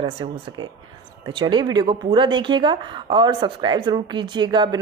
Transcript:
तरह से हो सके। तो चलिए वीडियो को पूरा देखिएगा और सब्सक्राइब ज़रूर कीजिएगा। बिना।